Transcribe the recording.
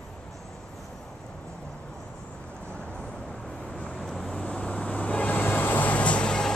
(no speech)